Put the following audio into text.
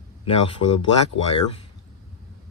Now for the black wire,